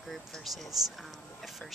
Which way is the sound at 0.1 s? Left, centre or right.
Centre.